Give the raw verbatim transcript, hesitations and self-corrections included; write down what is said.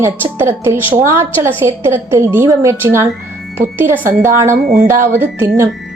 நட்சத்திரத்தில் சோணாச்சல சேத்திரத்தில் தீபமேற்றினால் புத்திர சந்தானம் உண்டாவது திண்ணம்.